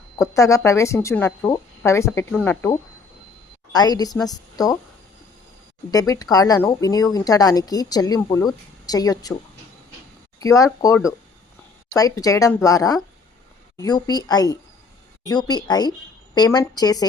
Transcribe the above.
కొత్తగా ప్రవేశపెట్టనున్నట్టు ఐడిస్మస్తో డెబిట్ కార్డులను వినియోగించడానికి చెల్లింపులు చేయొచ్చు. QR code swipe చేయడం ద్వారా యూపీఐ పేమెంట్ చేసే.